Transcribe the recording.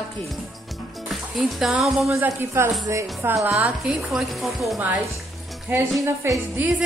Aqui. Então, vamos aqui falar quem foi que pontuou mais. Regina fez